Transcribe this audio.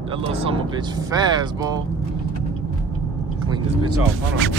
That little summer bitch fast, bro. Clean this bitch off. Hold on.